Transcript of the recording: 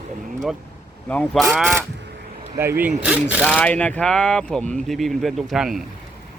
ผมรถน้องฟ้า ได้วิ่งกินซ้ายนะครับผมพี่ๆเพื่อนๆทุกท่าน